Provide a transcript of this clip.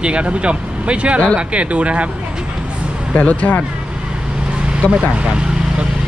ริงครับท่านผู้ชม ไม่เชื่อลองสังเกตดูนะครับ แต่รสชาติก็ไม่ต่างกัน